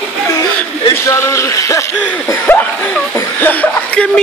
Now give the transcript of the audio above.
Ik sta er. Che.